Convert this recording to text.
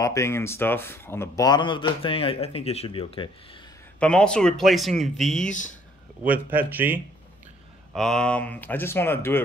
Dropping and stuff on the bottom of the thing, I think it should be okay. But I'm also replacing these with PETG. I just want to do it